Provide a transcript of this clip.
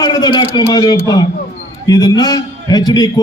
ಮಾಡಿದ ಡಾಕ್ಟರ್ ಮಹದೇವಪ್ಪ. ಇದನ್ನ HD.